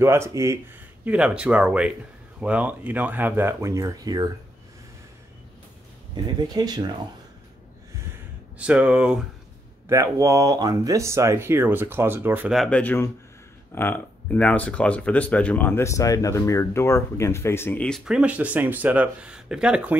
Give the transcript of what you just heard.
Go out to eat, you could have a 2-hour wait. Well, you don't have that when you're here in a vacation rental. So that wall on this side here was a closet door for that bedroom. Now it's a closet for this bedroom. On this side, another mirrored door, again facing east. Pretty much the same setup. They've got a queen.